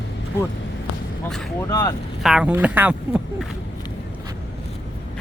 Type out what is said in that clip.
พู้น หม่องปูนอน ข้างห้องน้ำ